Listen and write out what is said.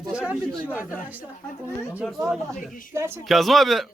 Muhteşem bir duygu arkadaşlar. Vallahi gerçekten. Kazım abi.